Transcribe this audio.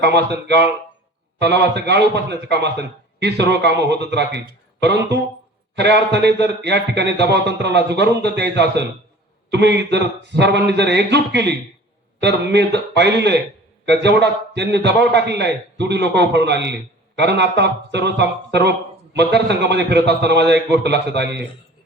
काम असेल, गाळ तलावाचं गाळ उपासण्याचं काम असेल, ही सर्व कामं होतच राहतील. परंतु खऱ्या अर्थाने जर या ठिकाणी दबाव तंत्राला जुगारून जर द्यायचं असेल, तुम्ही जर सर्वांनी जर एकजूट केली तर मी पाहिलेलं आहे का जेवढा त्यांनी दबाव टाकलेला आहे तेवढी लोक उफाळून आलेली आहे. कारण आता सर्व सर्व मतदारसंघामध्ये फिरत असताना माझ्या एक गोष्ट लक्षात आलेली आहे.